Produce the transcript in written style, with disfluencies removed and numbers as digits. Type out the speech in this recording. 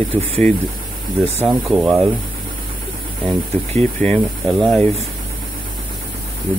To feed the sun coral and to keep him alive, you